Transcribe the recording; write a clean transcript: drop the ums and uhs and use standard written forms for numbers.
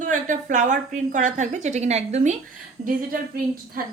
একটা flower print করা থাকবে, যেটা কিনা একদমই ডিজিটাল প্রিন্ট থাকবে।